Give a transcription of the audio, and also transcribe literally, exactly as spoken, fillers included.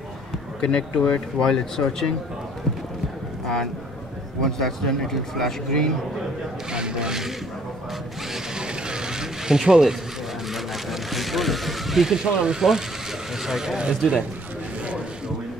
Connect to it while it's searching, and once that's done, it will flash green, and then Control it. And then I can control it. Can you control it on the floor? Yes, I can. Let's do that.